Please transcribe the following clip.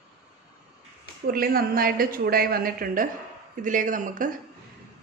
ഉരുളി നന്നായിട്ട് ചൂടായി വന്നിട്ടുണ്ട്. ഇതിലേക്ക് നമുക്ക്